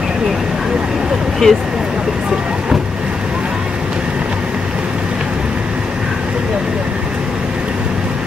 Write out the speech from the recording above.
Kiss.